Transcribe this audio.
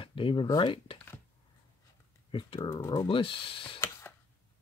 David Wright, Victor Robles.